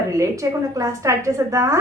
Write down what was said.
Late చేయకుండా class start చేసేద్దామా?